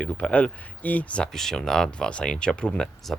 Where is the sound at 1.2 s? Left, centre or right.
Centre.